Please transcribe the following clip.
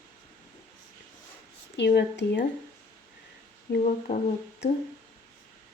ಯುವತಿಯ, ಯುವಕ ಮತ್ತು.